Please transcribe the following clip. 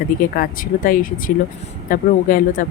দিকে কাজ ছিল তাই এসেছিলো। তারপরে ও গেল। তারপর।